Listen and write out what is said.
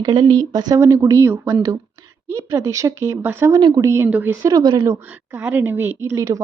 ಗಳಲ್ಲಿ ಬಸವನಗುಡಿಯು ಒಂದು. ಈ ಪ್ರದೇಶಕ್ಕೆ ಬಸವನಗುಡಿ ಎಂದು ಹೆಸರು ಬರಲು ಕಾರಣವೇ ಇಲ್ಲಿರುವ.